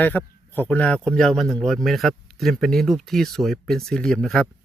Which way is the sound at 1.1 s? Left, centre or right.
Centre.